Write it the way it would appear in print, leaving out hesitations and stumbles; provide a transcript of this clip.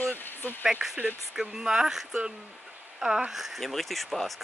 So Backflips gemacht und ach. Die haben richtig Spaß.